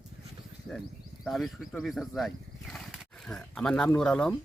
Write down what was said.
বুঝলেন? তা আমি সুষ্ঠু বিচার চাই। হ্যাঁ, আমার নাম নূর আলম।